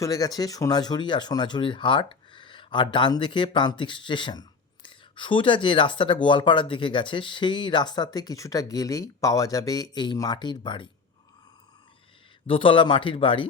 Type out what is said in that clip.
চলে গেছে সোনাঝুরি আর সোনাঝুরির হাট, আর ডান দিকে প্রান্তিক স্টেশন। সোজা যে রাস্তাটা গোয়ালপাড়ার দিকে গেছে সেই রাস্তাতে কিছুটা গেলেই পাওয়া যাবে এই মাটির বাড়ি, দোতলা মাটির বাড়ি।